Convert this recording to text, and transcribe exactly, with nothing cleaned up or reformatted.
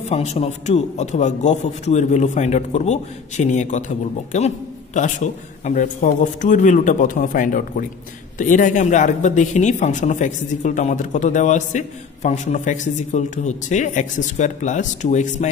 Function of two অথবা গফ of two এর value find out করবো, সে নিয়ে কথা বলবো, কেমন? তো আসো, আমরা fog of two এর ভ্যালুটা প্রথমে ফাইন্ড আউট করি। তো এর আগে আমরা আরেকবার দেখে নিই, function of x is equal to আমাদের কত দেওয়া আছে। Function of x is equal to হচ্ছে x square plus two x.